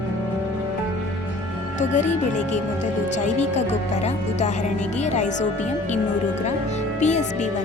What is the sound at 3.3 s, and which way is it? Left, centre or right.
Speech, left.